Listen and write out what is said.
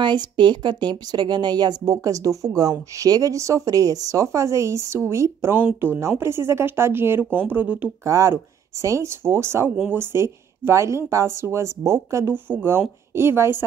Mais perca tempo esfregando aí as bocas do fogão. Chega de sofrer, é só fazer isso e pronto. Não precisa gastar dinheiro com produto caro. Sem esforço algum, você vai limpar suas bocas do fogão e vai